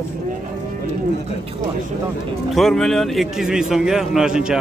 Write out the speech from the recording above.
4 million 200 ming so'mga xunojincha.